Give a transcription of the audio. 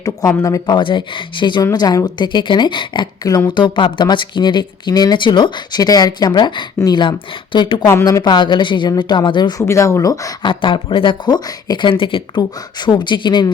একটু কম দামে পাওয়া যায়। সেই জন্য জামাইবাবুর থেকে এখানে 1 কিলো মতো পাবদা মাছ কিনে কিনে এনেছিল, সেটাই আর কি আমরা নিলাম। তো একটু কম দামে পাওয়া গেলে সেই জন্য একটু আমাদেরও সুবিধা হলো। আর তারপরে দেখো এখান থেকে একটু সবজি কিনে।